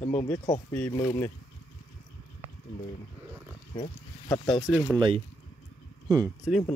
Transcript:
តែមើមវាខុសពីមើមនេះមើមហិតទៅស្តៀងពលីស្តៀង។